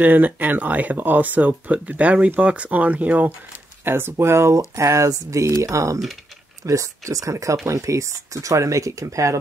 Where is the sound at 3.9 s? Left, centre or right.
Right.